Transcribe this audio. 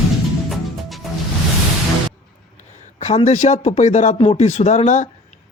खानदेशात पपई दरात मोठी सुधारणा.